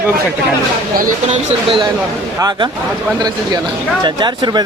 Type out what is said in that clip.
बघू शकता कांदे. काल 1900 रुपये जायला. हा का? आज 1500 गेला. अच्छा, 400 रुपये.